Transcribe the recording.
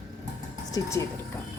Stitch ചെയ്തെടുക്കാം.